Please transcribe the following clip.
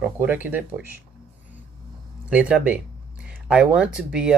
Procura aqui depois. Letra B. I want to be